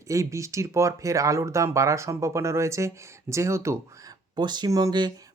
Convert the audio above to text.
এই বৃষ্টির পর ফের আলুর দাম বাড়ার সম্ভাবনা রয়েছে, যেহেতু পশ্চিমবঙ্গে।